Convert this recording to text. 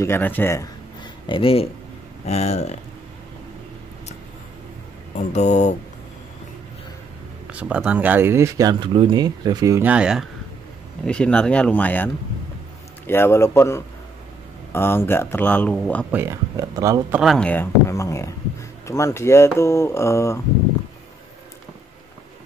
Aja ya. Ini untuk kesempatan kali ini sekian dulu nih reviewnya ya. Ini sinarnya lumayan ya, walaupun nggak terlalu apa ya, nggak terlalu terang ya memang ya. Cuman dia itu.